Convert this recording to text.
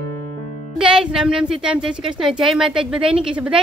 Guys, Ram Ram, Sitaram, જય શ્રી કૃષ્ણ, જય માતાજી. બધાની કે છે બધા.